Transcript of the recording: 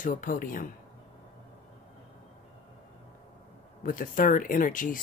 To a podium with the third energy.